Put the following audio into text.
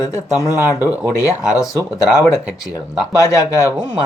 தமிழ்நாடு உடைய அரசும் திராவிட கட்சிகளும் தான். பாஜகவும்.